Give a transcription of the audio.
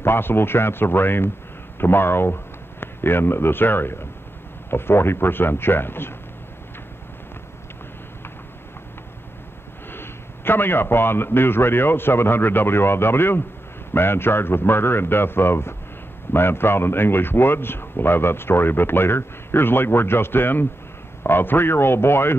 Possible chance of rain tomorrow in this area, a 40% chance. Coming up on News Radio 700 WLW, man charged with murder and death of man found in English woods. We'll have that story a bit later. Here's a late word just in. A 3-year-old boy.